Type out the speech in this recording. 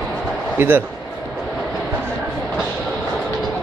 इधर.